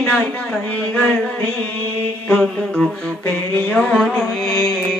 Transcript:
കൈകൾ നീട്ടുന്നു പെരിയോനേ.